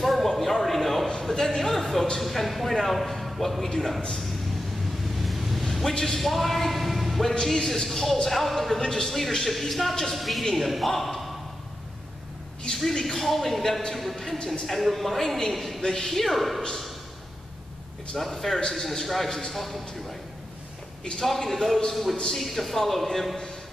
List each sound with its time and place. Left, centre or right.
0.0 s a sound: centre
1.3 s a sound: centre
2.1 s a man's voice: centre
3.5 s a man's voice: centre
5.2 s vehicle: centre
5.8 s speech: centre
7.4 s a man's voice: centre
9.5 s a man's voice: centre
13.0 s a man's voice: centre
15.8 s a man's voice: centre
18.1 s a man's voice: centre
21.3 s a man's voice: centre